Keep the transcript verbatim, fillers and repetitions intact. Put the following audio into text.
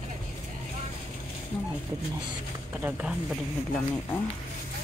Oh my goodness, kadaghan ba din naglami eh.